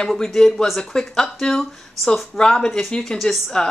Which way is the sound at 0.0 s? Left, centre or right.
Centre.